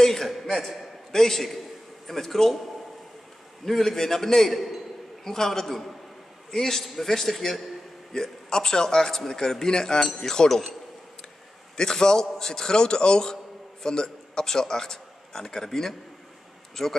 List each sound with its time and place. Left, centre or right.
0.0 s a man's voice: centre
0.5 s a man's voice: centre
1.1 s a man's voice: centre
3.6 s a man's voice: centre
8.1 s a man's voice: centre
11.7 s a man's voice: centre